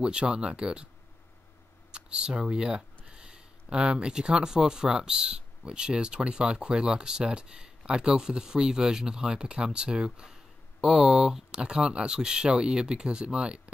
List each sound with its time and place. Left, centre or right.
0.0 s speech: centre
1.9 s a sound: centre
2.4 s speech: centre